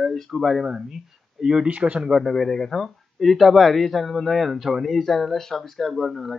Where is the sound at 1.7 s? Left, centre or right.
Right.